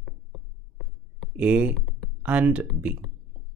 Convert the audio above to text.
A and B.